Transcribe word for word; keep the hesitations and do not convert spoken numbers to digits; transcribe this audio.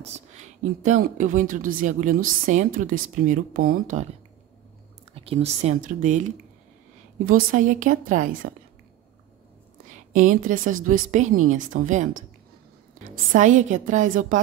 Então, eu vou introduzir a agulha no centro desse primeiro ponto, olha, aqui no centro dele, e vou sair aqui atrás, olha, entre essas duas perninhas, estão vendo? Saí aqui atrás, eu passo